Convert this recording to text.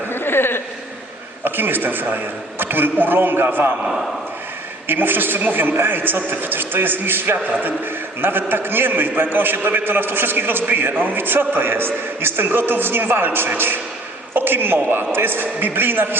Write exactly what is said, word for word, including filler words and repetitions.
A kim jest ten frajer, który urąga wam? I mu wszyscy mówią, ej, co ty, przecież to jest mistrz świata, ty nawet tak nie myśl, bo jak on się dowie, to nas tu wszystkich rozbije. A on mówi, co to jest? Jestem gotów z nim walczyć. O kim mowa? To jest biblijna historia.